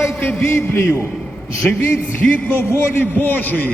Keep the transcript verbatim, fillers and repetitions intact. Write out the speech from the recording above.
Читайте Біблію, живіть згідно волі Божої.